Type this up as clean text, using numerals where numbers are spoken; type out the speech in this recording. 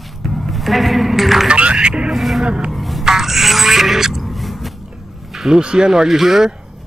Lucien, are you here?